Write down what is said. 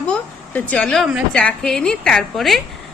তো চলো আমরা চা খেয়ে নিই, তারপরে।